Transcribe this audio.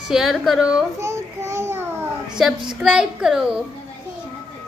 Share करो, subscribe करो।